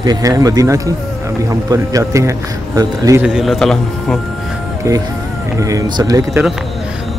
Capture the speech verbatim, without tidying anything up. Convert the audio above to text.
हैं मदीना की। अभी हम पर जाते हैं हज़रत अली रज़ी अल्लाह तआला के मुसल्ले की तरफ।